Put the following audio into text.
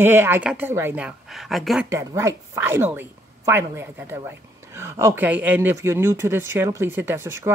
I got that right now. I got that right. Finally. Finally, I got that right. Okay, and if you're new to this channel, please hit that subscribe.